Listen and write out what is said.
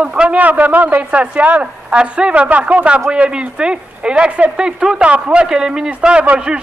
Une première demande d'aide sociale, à suivre un parcours d'employabilité et d'accepter tout emploi que le ministère va juger.